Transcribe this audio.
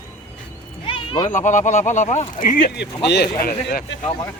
লাফা লাফা লাফা লাফা।